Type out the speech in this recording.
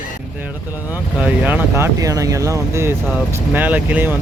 இந்த இடத்துல தான் யானை, காட்டு யானைங்கெல்லாம் வந்து மேலே கீழே வந்து.